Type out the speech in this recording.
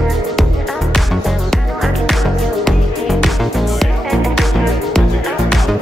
(no speech)